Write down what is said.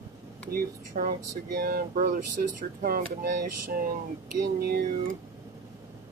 Youth Trunks again, brother-sister combination, Ginyu.